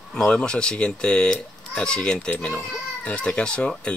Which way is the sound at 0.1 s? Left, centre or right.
Centre.